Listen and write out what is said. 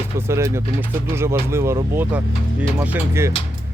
Безпосередньо, тому що це дуже важлива робота. І машинки.